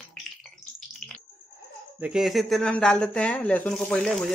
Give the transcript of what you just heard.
देखिए इसी तेल में हम डाल देते हैं लहसुन को पहले भुजे।